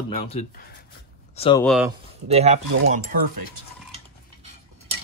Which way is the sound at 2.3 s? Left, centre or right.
Centre.